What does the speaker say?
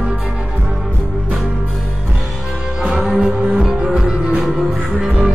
I remember you were crazy.